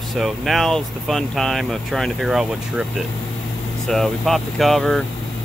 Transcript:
So now's the fun time of trying to figure out what tripped it. So we popped the cover.